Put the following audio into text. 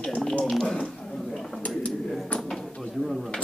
Oh, you run around.